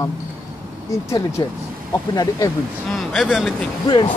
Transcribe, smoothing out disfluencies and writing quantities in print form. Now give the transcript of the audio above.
Intelligence up inna the heavens. Heavenly thing.